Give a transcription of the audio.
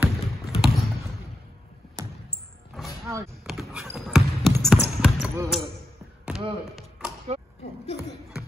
Good. Good.